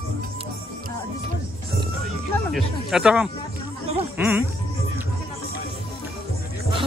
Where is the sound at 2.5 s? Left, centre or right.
Centre.